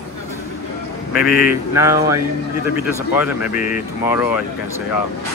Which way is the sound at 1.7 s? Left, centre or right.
Centre.